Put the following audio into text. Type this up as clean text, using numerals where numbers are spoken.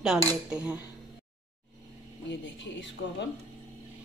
डाल लेते हैं। ये देखिए, इसको अब हम